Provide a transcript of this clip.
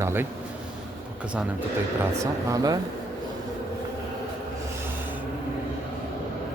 Dalej. Pokazanym tutaj pracom, ale.